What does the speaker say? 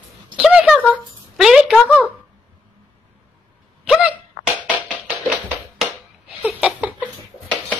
Come here, Coco. Play with Coco. Come on.